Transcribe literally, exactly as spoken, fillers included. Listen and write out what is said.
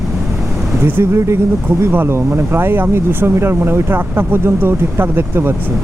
Visibility কিন্তু খুবই ভালো, মানে প্রায় আমি দুশো মিটার, মানে ওই ট্রাকটা পর্যন্ত ঠিকঠাক দেখতে পাচ্ছি।